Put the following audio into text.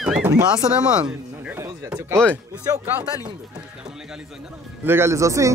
Massa, né, mano? Não, nervoso, viado. Seu carro, O seu carro tá lindo. Oi? O sistema não legalizou ainda não, filho. Legalizou sim.